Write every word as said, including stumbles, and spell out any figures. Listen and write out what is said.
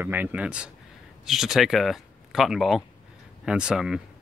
Maintenance is just to take a cotton ball and some